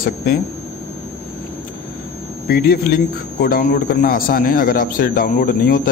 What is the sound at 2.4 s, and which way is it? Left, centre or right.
A man's voice, left.